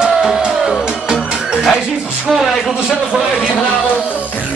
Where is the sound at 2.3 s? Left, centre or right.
Centre.